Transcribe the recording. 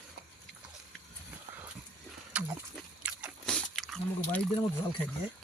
আমাকে বাড়িদের মতো জাল খাই দিয়ে।